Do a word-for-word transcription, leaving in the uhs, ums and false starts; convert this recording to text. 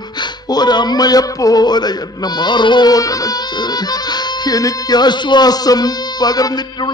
ഒരമ്മയെപ്പോലെ എന്നെ മാറോടണച്ച് എനിക്ക് ആശ്വാസം പകർന്നിട്ടുള്ള.